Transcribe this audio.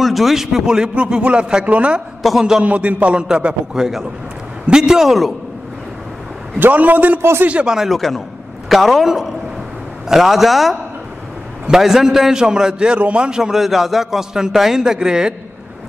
Jewish পিপুল, Hebrew পিপুল আর থাকলো না, তখন জন্মদিন পালনটা ব্যাপক হয়ে গেল। দ্বিতীয় হলো, জন্মদিন 25শে বানাইলো কেন? কারণ রাজা বাইজেন্টাইন সাম্রাজ্যে, রোমান সাম্রাজ্যের রাজা Constantine the great,